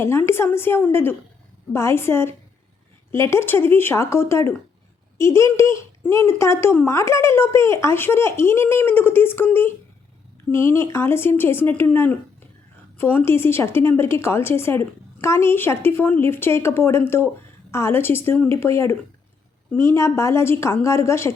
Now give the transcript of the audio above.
ఎలాంటి సమస్య ఉండదు. Bye sir. Letter చదివి షాక్ అవుతాడు. ఇదేంటి, నేను తనతో మాట్లాడే లోపే ఐశ్వర్య ఈ నిర్ణయం ఎందుకు తీసుకుంది? నేనే ఆలస్యం చేసినట్టున్నాను. ఫోన్ తీసి శక్తి నెంబర్కి కాల్ చేశాడు. కానీ శక్తి ఫోన్ లిఫ్ట్ చేయకపోవడంతో ఆలోచిస్తూ ఉండిపోయాడు. మీనా బాలాజీ కంగారుగా శక్తి.